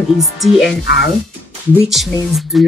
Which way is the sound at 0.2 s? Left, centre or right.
Centre.